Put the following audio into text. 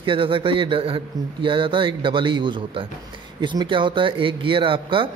किया जा सकता है, ये किया जाता है, एक डबल ही यूज़ होता है। इसमें क्या होता है, एक गियर आपका।